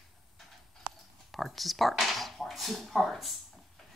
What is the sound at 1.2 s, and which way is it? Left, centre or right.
Speech, centre.